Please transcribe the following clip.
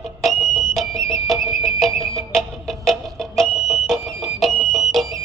(no speech)